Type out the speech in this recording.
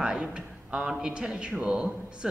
On intellectual.